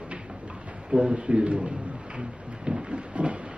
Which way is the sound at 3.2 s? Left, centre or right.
Right.